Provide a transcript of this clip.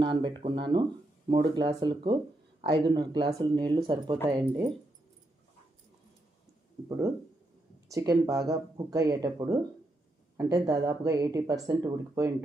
నానబెట్టుకున్నాను. 3 గ్లాసులకు 5.5 గ్లాసులు నీళ్లు సరిపోతాయండి. ఇప్పుడు చికెన్ బాగా కుక్ అయ్యేటప్పుడు, అంటే దాదాపుగా 80% ఉడికిపోయి.